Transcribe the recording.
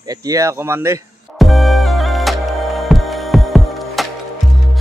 এতিয়া অকণমান দেই।